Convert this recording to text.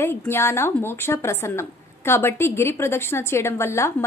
జ్ఞాన మోక్ష ప్రసన్నం. కాబట్టి గిరి ప్రదక్షిణ చేయడం వల్ల.